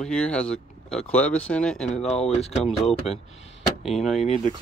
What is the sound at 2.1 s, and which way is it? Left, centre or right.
Speech, left.